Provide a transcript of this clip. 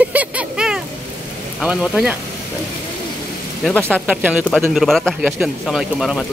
Aman motornya. Jangan lupa subscribe channel YouTube Adun Biru Barat ah, gaskeun. Assalamualaikum warahmatullahi.